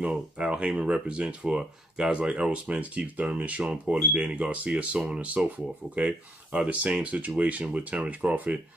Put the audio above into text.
Al Haymon represents for guys like Errol Spence, Keith Thurman, Shawn Porter, Danny Garcia, so on and so forth, okay? The same situation with Terence Crawford.